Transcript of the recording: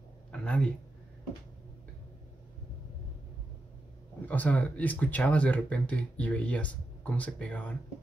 A nadie. O sea, escuchabas de repente y veías cómo se pegaban.